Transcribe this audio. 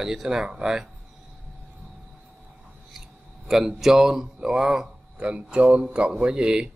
Như thế nào đây? Control đúng không? Control cộng với gì?